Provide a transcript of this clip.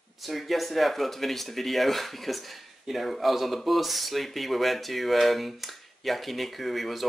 So yesterday I forgot to finish the video because, you know, I was on the bus, sleepy, we went to Yakiniku, it was